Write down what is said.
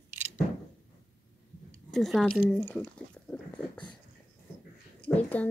2006. Break down.